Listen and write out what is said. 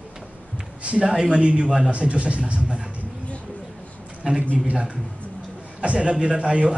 Sila ay maniniwala sa Diyos na sinasamba natin, na nagmimilagro. Kasi alam nila tayo.